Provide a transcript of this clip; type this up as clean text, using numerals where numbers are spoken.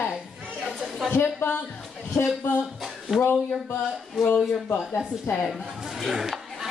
Hip bump, hip bump, roll your butt, roll your butt. That's the tag.